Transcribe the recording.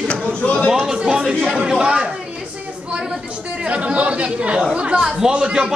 Молодь повністю покидає. Рішення створювати чотири автономії. Будь ласка. Молодь, я.